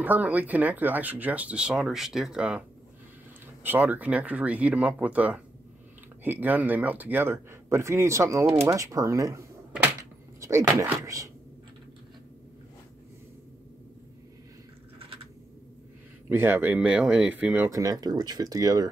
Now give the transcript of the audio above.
Permanently connected, I suggest the Solderstick solder connectors where you heat them up with a heat gun and they melt together. But if you need something a little less permanent, spade connectors. We have a male and a female connector which fit together.